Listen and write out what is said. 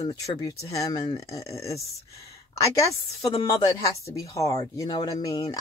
And the tribute to him, and it's, I guess for the mother it has to be hard, you know what I mean?